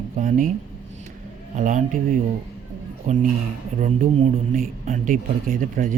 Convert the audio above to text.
కానీ అలాంటివి కొన్ని రెండు మూడు ఉన్నాయి. అంటే ఇప్పటికైతే ప్రజెంట్.